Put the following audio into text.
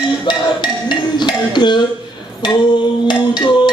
Ifá kì í ṣèké ohun tó.